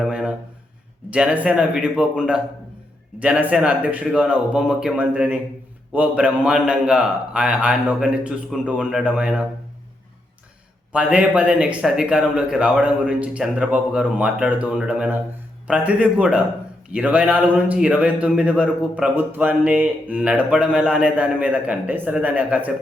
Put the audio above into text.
జనసేన విడిపోకుండా జనసేన అధ్యక్షుడిగా ఉన్న ఉప ముఖ్యమంత్రిని ఓ బ్రహ్మాండంగా ఆయన ఒకరిని చూసుకుంటూ ఉండడమైనా, పదే పదే నెక్స్ట్ అధికారంలోకి రావడం గురించి చంద్రబాబు గారు మాట్లాడుతూ ఉండడమైనా, ప్రతిదీ కూడా 24 నుంచి 29 వరకు ప్రభుత్వాన్ని నడపడం ఎలా అనే దాని మీద కంటే సరే దాన్ని కాసేపు.